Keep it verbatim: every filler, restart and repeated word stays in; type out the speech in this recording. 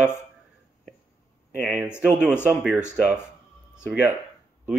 And still doing some beer stuff. So we got